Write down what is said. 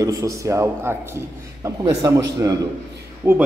Social aqui. Vamos começar mostrando o